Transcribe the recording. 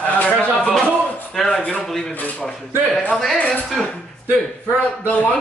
Fresh Off the Boat. They're like, we don't believe in dishwashers. Dude. I was like, hey, us too. Dude, for the longest.